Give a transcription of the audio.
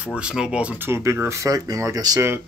Before it snowballs into a bigger effect. And like I said,